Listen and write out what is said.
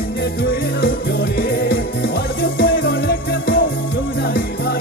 နဲ့တွေ့လို့ပြောတယ်။ဘာကြောင့်ပွဲတော့လက်ထပ်ဖို့ကြိုးစားနေပါ။